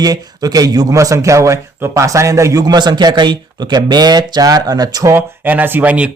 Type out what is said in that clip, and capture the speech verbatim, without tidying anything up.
તો કે યુગ્મ સંખ્યા હોય. તો પાસાની અંદર યુગ્મ સંખ્યા કઈ? તો કે બે, ચાર અને છ. એના સિવાયની એક.